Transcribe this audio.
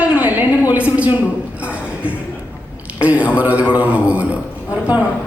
അല്ലേ എന്നെ പോലീസ് പിടിച്ചോണ്ടു? ഏയ്, ഞാൻ പരാതിപ്പെടാനൊന്നും പോകുന്നില്ല. ഉറപ്പാണോ?